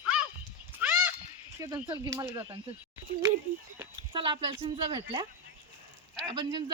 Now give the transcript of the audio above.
केतन, चल की मला जाताना चल. चला, आपल्याला चिंचा भेटल्या, आपण चिंचा.